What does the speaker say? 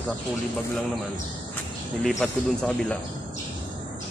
Sa polybag lang naman. Nilipat ko dun sa kabila.